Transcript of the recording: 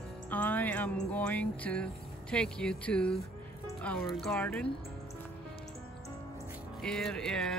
I am going to take you to our garden. It